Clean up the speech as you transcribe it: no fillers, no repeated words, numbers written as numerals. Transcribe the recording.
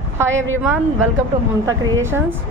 Hi everyone, welcome to Mamata Creations.